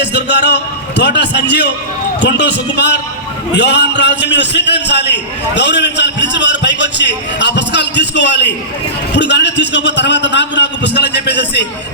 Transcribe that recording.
దుర్గారావు, తోట సంజీవ్, కొండ్రు సుకుమార్, యోహాన్ రాజు. మీరు స్వీకరించాలి, గౌరవించాలి. పిలిచిన వారు పైకి వచ్చి ఆ పుస్తకాలు తీసుకోవాలి. ఇప్పుడు కనుక తీసుకోకపోతే తర్వాత నాకు పుస్తకాలు అని చెప్పేసి.